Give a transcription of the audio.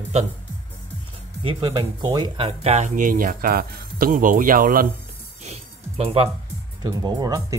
Tình ghép với băng cối AK, nghe nhạc Tuấn Vũ, Giao Linh, vân vân. Trường Vũ rất tuyệt.